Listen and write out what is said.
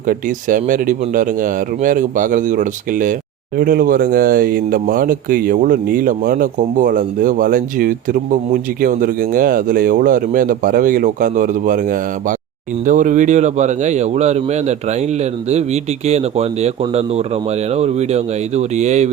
கட்டி செம்மையாக ரெடி பண்ணுறாருங்க. அருமையாக இருக்குது பார்க்குறதுக்கு இவரோட ஸ்கில்லு. வீடியோவில் பாருங்க, இந்த மானுக்கு எவ்வளோ நீளமான கொம்பு வளர்ந்து வளைஞ்சி திரும்ப மூஞ்சிக்கே வந்திருக்குங்க. அதில் எவ்வளோ அருமையாக அந்த பறவைகள் உட்காந்து வருது பாருங்க. இந்த ஒரு வீடியோவில் பாருங்கள், எவ்வளோ அருமையாக அந்த ட்ரெயின்லேருந்து வீட்டுக்கே அந்த குழந்தைய கொண்டு வந்து விடுற மாதிரியான ஒரு வீடியோங்க. இது ஒரு ஏஐ.